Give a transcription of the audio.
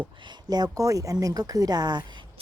แล้วก็อีกอันหนึงก็คือดา